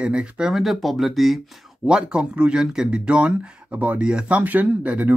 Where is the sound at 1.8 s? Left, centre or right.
Centre.